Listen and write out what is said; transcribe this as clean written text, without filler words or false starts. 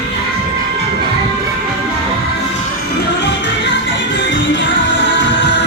노래 불러.